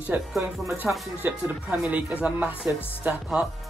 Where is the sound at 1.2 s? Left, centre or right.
Right.